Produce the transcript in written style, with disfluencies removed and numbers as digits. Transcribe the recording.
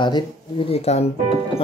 าธิตวิธีการ